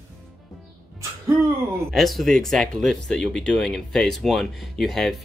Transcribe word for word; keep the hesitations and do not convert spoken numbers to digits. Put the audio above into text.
two. As for the exact lifts that you'll be doing in phase one, you have